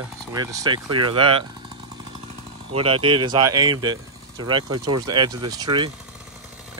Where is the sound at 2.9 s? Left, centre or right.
Centre.